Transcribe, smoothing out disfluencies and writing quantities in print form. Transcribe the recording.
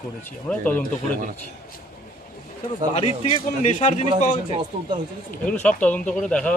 করেছি, আমরা তদন্ত করে দেখছি। বাড়ির থেকে কোনো নেশার জিনিস পাওয়া গেছে? এগুলো সব তদন্ত করে দেখা।